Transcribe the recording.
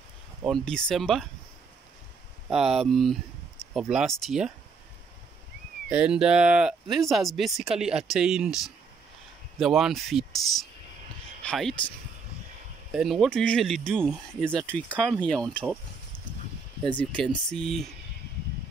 On December of last year, and this has basically attained the 1 feet height. And what we usually do is that we come here on top, as you can see.